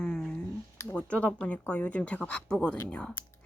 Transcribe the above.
뭐 어쩌다 보니까 요즘 제가 바쁘거든요.